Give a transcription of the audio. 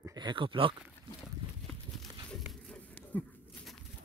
Ecco, Plock.